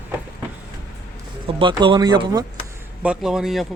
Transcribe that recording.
Baklavanın yapımı. Baklavanın yapımı.